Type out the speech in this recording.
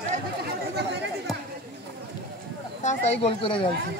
তাই গোল করে যাচ্ছে।